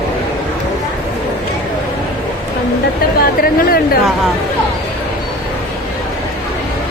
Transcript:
പണ്ടത്തെ പാത്രങ്ങൾ കണ്ടോ? ആ.